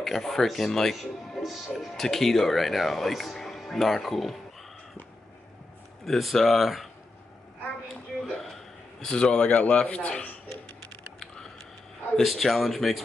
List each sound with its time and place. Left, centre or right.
0.0 s speech: centre
6.0 s speech: centre
7.9 s a sound: centre
9.0 s speech: centre
11.1 s a sound: centre
12.2 s speech: centre